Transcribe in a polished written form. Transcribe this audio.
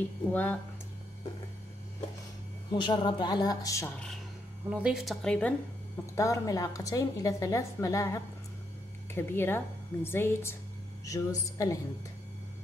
ومجرب على الشعر. ونضيف تقريبا مقدار ملعقتين إلى 3 ملاعق كبيرة من زيت جوز الهند.